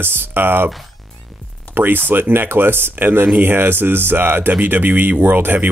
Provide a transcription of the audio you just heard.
bracelet necklace, and then he has his WWE World Heavyweight.